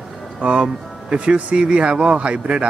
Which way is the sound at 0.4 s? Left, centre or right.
Right.